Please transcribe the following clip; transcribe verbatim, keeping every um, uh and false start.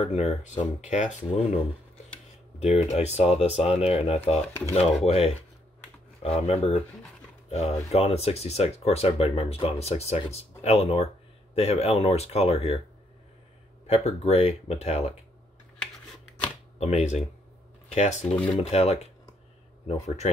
Gardner, some cast aluminum. Dude, I saw this on there and I thought, no way. Uh, remember uh, Gone in sixty Seconds. Of course, everybody remembers Gone in sixty Seconds. Eleanor. They have Eleanor's color here. Pepper gray metallic. Amazing. Cast aluminum metallic. You know, for trans.